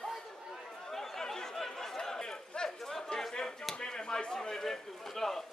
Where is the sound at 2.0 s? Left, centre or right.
Left.